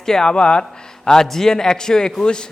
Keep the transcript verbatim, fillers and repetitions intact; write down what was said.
আজকে আবার জিএন একশো একুশ।